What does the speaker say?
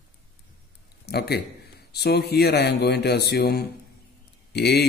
Okay, so here I am going to assume A.